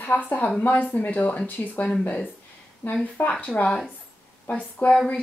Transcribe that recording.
It has to have a minus in the middle and two square numbers. Now you factorise by square root.